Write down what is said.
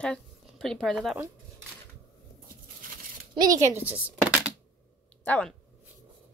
Okay, pretty proud of that one. Mini canvases. That one.